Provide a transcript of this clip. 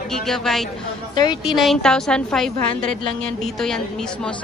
Gigabyte, 39,500 lang yan dito yan mismo.